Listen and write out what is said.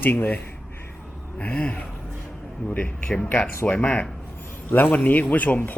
ริง ๆ เลย ดูดิ เข็มกลัดสวยมาก แล้ววันนี้คุณผู้ชม